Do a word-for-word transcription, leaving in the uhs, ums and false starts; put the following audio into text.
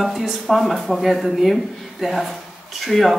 This farm, I forget the name. They have three of.